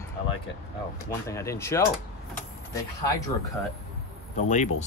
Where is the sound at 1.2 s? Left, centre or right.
Centre.